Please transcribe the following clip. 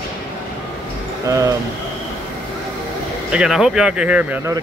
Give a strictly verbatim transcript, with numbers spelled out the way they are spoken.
Um, again, I hope y'all can hear me. I know the